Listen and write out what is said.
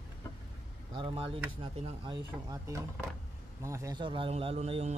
Para malinis natin ng ayos yung ating mga sensor, lalong lalo na yung